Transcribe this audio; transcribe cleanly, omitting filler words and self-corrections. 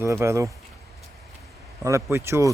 Levelu. Ale płyciutko.